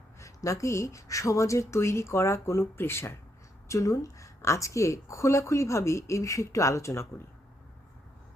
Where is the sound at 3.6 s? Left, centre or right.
Left.